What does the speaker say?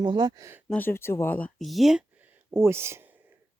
Могла, наживцювала. Є ось.